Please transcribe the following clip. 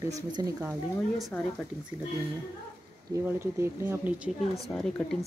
इसमें से निकाल दी और ये सारे कटिंग से लगे हुए हैं। ये वाले जो देख रहे हैं आप नीचे के, ये सारे कटिंग।